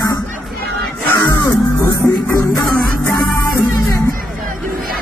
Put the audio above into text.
Usiku ndo hatari.